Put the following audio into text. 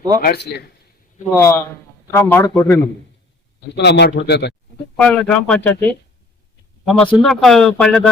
ಮಾಡಿಸ್ಲಿ. ಹತ್ರ ಮಾಡಿಕೊಡ್ರಿ ನಮ್ಗೆ. ಅನುಕೂಲ ಮಾಡ್ಕೊಡ್ಬೇಕು. ಪಾಳ್ಯ ಗ್ರಾಮ ಪಂಚಾಯತಿ ನಮ್ಮ ಸುಂದರ ಪಾಳ್ಯದ.